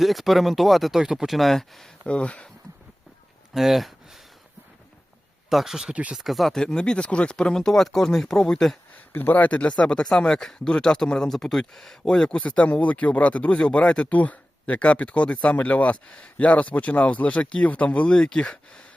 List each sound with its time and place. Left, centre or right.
0.0 s speech: centre
2.0 s speech: centre
3.5 s speech: centre
5.5 s speech: centre
5.9 s speech: right
6.1 s speech: centre
6.6 s speech: centre
9.0 s speech: left; by 18.8 s centre